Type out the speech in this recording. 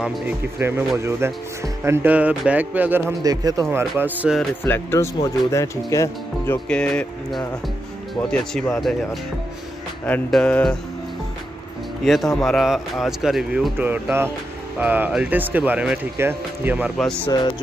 एक ही फ्रेम में मौजूद हैं। एंड बैक पे अगर हम देखें तो हमारे पास रिफ्लेक्टर्स मौजूद हैं, ठीक है, जो कि बहुत ही अच्छी बात है यार। एंड ये था हमारा आज का रिव्यू टोयोटा अल्टिस के बारे में, ठीक है। ये हमारे पास।